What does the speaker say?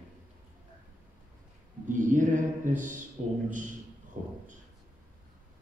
Die Here is ons God.